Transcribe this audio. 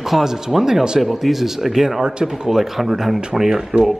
Closets. One thing I'll say about these is, again, our typical like 100, 120-year-old